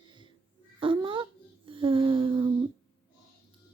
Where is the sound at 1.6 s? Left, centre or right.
Centre.